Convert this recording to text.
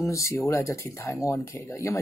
少咧就田泰安騎嘅，因為。